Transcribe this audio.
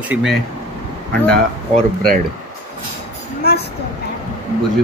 उसी में अंडा और ब्रेड। मस्त होता है। भुर्जी।